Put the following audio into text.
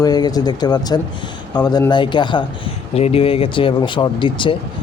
হয়ে গেছে, দেখতে পাচ্ছেন আমাদের নায়িকা রেডি হয়ে গেছে এবং শট দিচ্ছে।